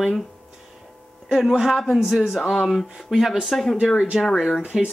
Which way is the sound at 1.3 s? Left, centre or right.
Centre.